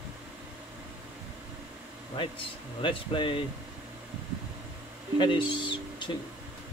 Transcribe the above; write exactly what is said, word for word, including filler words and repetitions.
Right, let's play Hades two.